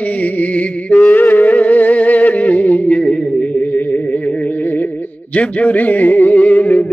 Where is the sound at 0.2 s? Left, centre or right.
Left.